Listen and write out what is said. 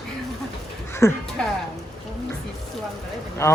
ค่ะบ่มีสิทธิ์ส่วงก็เลยเป็น